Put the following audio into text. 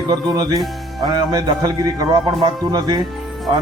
કરતું નથી અને અમે દખલગીરી કરવા પણ માગતું નથી.